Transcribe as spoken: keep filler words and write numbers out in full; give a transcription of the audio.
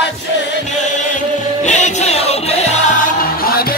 ኢትዮጵያ።